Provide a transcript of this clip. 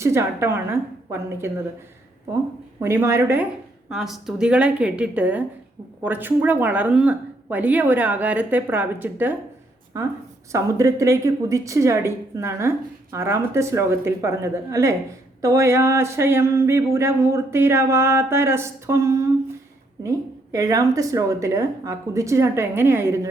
ചാട്ടമാണ് വർണ്ണിക്കുന്നത്. അപ്പോൾ മുനിമാരുടെ ആ സ്തുതികളെ കേട്ടിട്ട് കുറച്ചും കൂടെ വളർന്ന് വലിയ ഒരു ആകാരത്തെ പ്രാപിച്ചിട്ട് ആ സമുദ്രത്തിലേക്ക് കുതിച്ചു ചാടി എന്നാണ് ആറാമത്തെ ശ്ലോകത്തിൽ പറഞ്ഞത്, അല്ലേ? തോയാശയം വിപുരമൂർത്തിരവാതരസ്ഥ്വം. ഇനി ഏഴാമത്തെ ശ്ലോകത്തിൽ ആ കുതിച്ചു ചാട്ടം എങ്ങനെയായിരുന്നു?